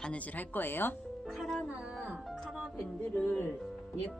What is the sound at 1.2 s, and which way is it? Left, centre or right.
Speech, centre.